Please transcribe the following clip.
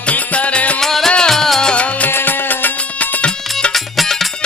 भीतर मारा।